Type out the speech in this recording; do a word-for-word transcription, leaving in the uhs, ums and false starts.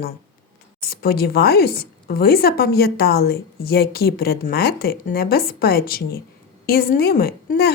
Сподіваюсь, ви запам'ятали, які предмети небезпечні і з ними не.